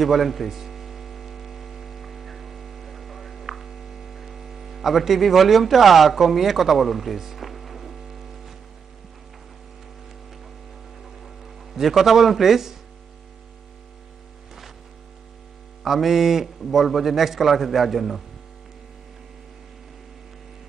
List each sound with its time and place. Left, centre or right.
0.0 s hum: centre
11.2 s speech: centre
15.8 s a man's voice: centre